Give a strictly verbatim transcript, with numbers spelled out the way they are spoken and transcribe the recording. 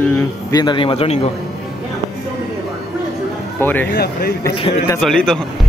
Viendo el animatrónico. Pobre, está solito.